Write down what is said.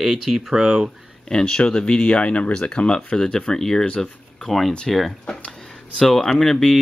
ATPro and show the VDI numbers that come up for the different years of coins here. So I'm going to be